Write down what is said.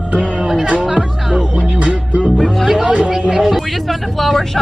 Look at that flower shop. When you hit the ground. We just found a flower shop.